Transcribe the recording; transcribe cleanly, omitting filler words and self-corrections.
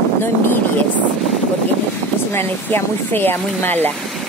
No envidies, porque es una energía muy fea, muy mala.